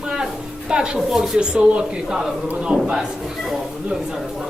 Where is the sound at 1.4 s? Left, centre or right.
Centre.